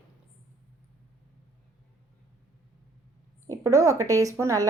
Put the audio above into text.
ఇప్పుడు 1 tea spoon అల్లం.